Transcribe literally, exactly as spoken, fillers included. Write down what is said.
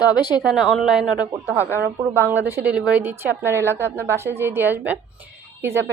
হবে, সেখানে online order করতে হবে। আমরা পুরো বাংলাদেশে ডেলিভারি দিচ্ছি, আপনার এলাকায় আপনার বাসায় যেয়ে দিয়ে আসবে। হিজাবের।